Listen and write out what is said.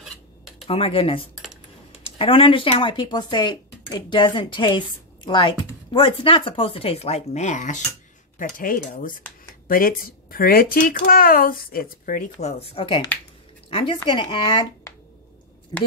Oh my goodness. I don't understand why people say it doesn't taste like, well, it's not supposed to taste like mashed potatoes, but it's pretty close. It's pretty close. Okay, I'm just going to add.